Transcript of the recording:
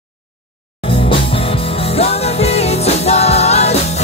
Gonna be tonight.